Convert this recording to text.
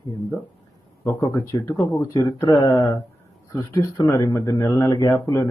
ఏందో ఒక్కొక్క చెట్టుకు ఒక్కొక్క చరిత్ర సృష్టిస్తున్నారు ఈ మధ్య నెల నెల గ్యాప్లోనే.